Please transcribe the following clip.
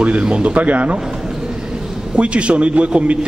Del mondo pagano. Qui ci sono i due committenti.